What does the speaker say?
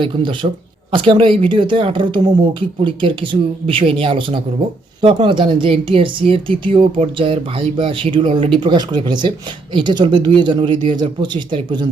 আলাইকুম দর্শক, আজকে আমরা এই ভিডিওতে 18তম মৌখিক পরীক্ষার কিছু বিষয় নিয়ে আলোচনা করব। তো আপনারা জানেন যে এনটিআরসিএ এর তৃতীয় পর্যায়ের viva schedule already প্রকাশ করে ফেলেছে। এইটা চলবে 2 জানুয়ারি 2025 তারিখ পর্যন্ত।